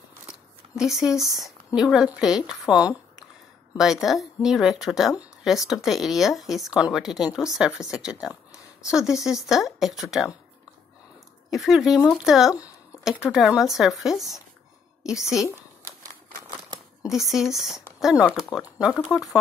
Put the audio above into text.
This is neural plate formed by the neuroectoderm. Rest of the area is converted into surface ectoderm. So this is the ectoderm. If you remove the ectodermal surface, you see this is the notochord. Notochord.